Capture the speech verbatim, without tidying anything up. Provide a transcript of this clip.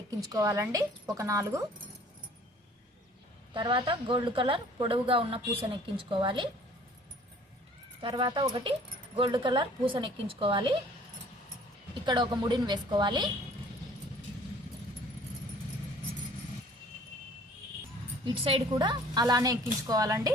ఎక్కించుకోవాలండి ఒక నాలుగు. తర్వాత గోల్డ్ కలర్ పొడవుగా ఉన్న పూసను ఎక్కించుకోవాలి. తర్వాత ఒకటి గోల్డ్ కలర్ పూసను ఎక్కించుకోవాలి. ఇక్కడ ఒక ముడిని వేసుకోవాలి. ఇటు సైడ్ కూడా అలానే ఎక్కించుకోవాలండి.